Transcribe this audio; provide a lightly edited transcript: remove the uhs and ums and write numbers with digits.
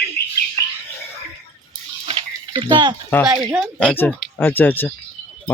হ্যাঁ। আচ্ছা, আচ্ছা, আচ্ছা।